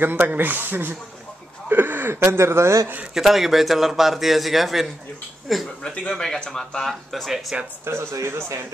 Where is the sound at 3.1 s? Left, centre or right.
Centre.